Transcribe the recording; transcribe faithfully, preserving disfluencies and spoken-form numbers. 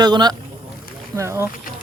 Ko na. Na oh.